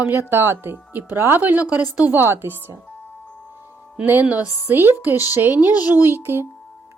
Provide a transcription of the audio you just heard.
Пам'ятати і правильно користуватися. Не носи в кишені жуйки.